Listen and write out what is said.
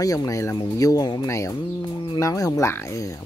Với ông này là một vua, ông này ông nói không lại.